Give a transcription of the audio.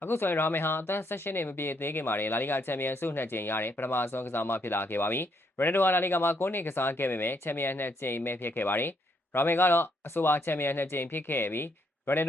အခုဆိုရင်ရာမယ်ဟာအသက်18နှစ်မပြည့်သေးခင်မှာလာလီဂါချန်ပီယံဆုနှစ်ကြိမ်ရတဲ့ပထမဆုံးကစားသမားဖြစ်လာခဲ့ပါပြီ။ရိုနယ်ဒိုဟာလာလီဂါမှာ9နှစ်ကစားခဲ့ပေမဲ့ချန်ပီယံနှစ်ကြိမ်ပဲဖြစ်ခဲ့ပါတယ်။ရာမယ်ကတော့အဆိုပါချန်ပီယံနှစ်ကြိမ်ဖြစ်ခဲ့ပြီးရိုနယ်